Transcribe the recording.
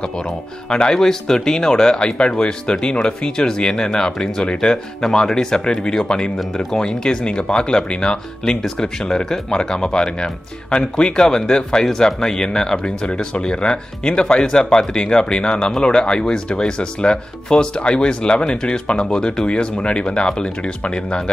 போகிறோம். And iOS 13ஓட iPadOS 13ஓட features என்னென்ன அப்படின்னு சொல்லிட்டு நம்ம already separate video பண்ணியிருந்திருக்கோம். In case நீங்கள் பார்க்கல அப்படின்னா லிங்க் டிஸ்கிரிப்ஷனில் இருக்கு, மறக்காம பாருங்க. அண்ட் குயிக்காக வந்து ஃபைல்ஸ் ஆப்னா என்ன அப்படின்னு சொல்லிட்டு சொல்லிடுறேன். இந்த ஃபைல்ஸ் ஆப் பார்த்துட்டீங்க அப்படின்னா நம்மளோட iOS டிவைசஸில் first iOS 11 introduce பண்ணும்போது 2 இயர்ஸ் முன்னாடி வந்து ஆப்பிள் இன்ட்ரடியூஸ் பண்ணியிருந்தாங்க.